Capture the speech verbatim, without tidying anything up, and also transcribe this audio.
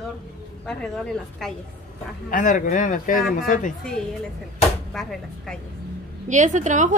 Barredor en las calles. Ajá. Anda recorriendo las calles de Mozote. Sí, él es el que barre las calles. ¿Y ese trabajo?